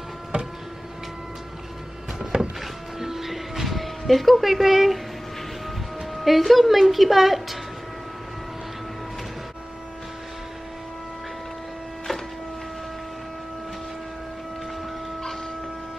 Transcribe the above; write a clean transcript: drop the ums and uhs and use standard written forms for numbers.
Let's go, Gray Gray. Let's go, monkey butt.